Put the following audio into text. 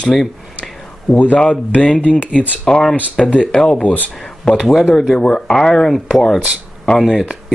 Without bending its arms at the elbows, but whether there were iron parts on it.